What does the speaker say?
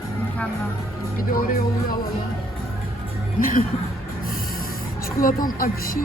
Mükemmel. Bir de Oreo'luyu alalım. Çikolatam akışı.